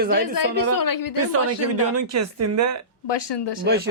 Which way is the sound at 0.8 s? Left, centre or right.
Left.